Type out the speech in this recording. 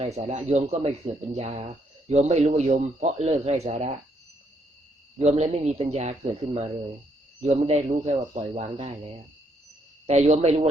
ให้สาระโยมก็ไม่เกิดปัญญาโยมไม่รู้ว่าโยมเพราะเลิกให้สาระ โยมเลยไม่มีปัญญาเกิดขึ้นมาเลยโยมไม่ได้รู้แค่ว่าปล่อยวางได้แล้ว แต่โยมไม่รู้